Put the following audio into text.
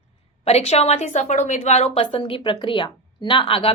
પરીક્ષાઓમાંથી સફળ ઉમેદવારો પસંદગી પ્રક્રિયાના આગામી.